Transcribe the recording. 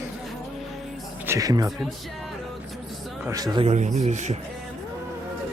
Bir çekim yapayım. Karşıda da gördüğünüz birisi.